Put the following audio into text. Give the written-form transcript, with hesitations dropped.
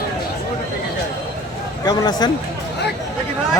কেমন আছেন?